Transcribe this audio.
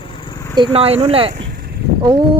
อีกหน่อยนู่นแหละ โอ้